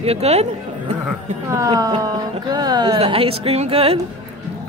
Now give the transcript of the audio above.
You're good? Oh, good. Is the ice cream good?